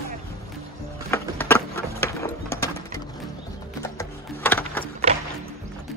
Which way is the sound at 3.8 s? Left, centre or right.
Centre.